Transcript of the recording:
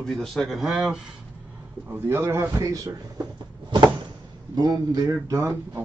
Will be the second half of the other half caser. Boom, there, done.